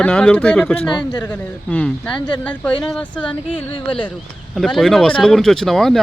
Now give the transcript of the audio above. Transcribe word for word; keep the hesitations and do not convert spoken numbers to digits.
న్యాయం జరిగితే ఇక్కడికి వచ్చినావా? న్యాయం జరగలేదు. ఉమ్. న్యాయం జర నాది పోయిన వస్తువు దానికి విలువ ఇవ్వలేరు. అంటే పోయిన వస్తువుల గురించి వచ్చినావా?